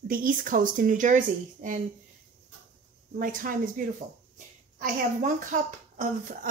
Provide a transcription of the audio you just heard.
the East Coast in New Jersey, and my thyme is beautiful. I have 1 cup of